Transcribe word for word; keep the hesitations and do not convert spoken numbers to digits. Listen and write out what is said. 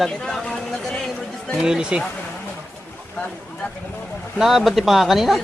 Ng ilis eh. Naabante pa nga kanina.